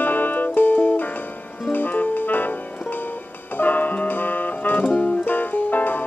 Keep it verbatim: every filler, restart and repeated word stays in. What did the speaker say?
(no speech)